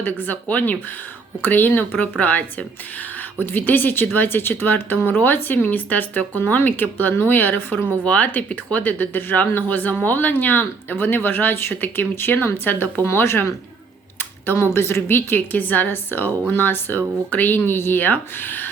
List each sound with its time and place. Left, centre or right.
0.0 s speech: left
13.1 s speech: left